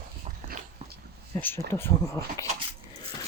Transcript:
Jeszcze tu są worki.